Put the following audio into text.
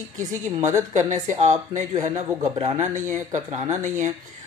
किसी की मदद करने से आपने जो है ना वो घबराना नहीं है, कतराना नहीं है।